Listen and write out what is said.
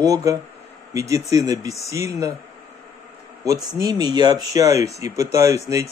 Бога, медицина бессильна. Вот с ними я общаюсь и пытаюсь найти.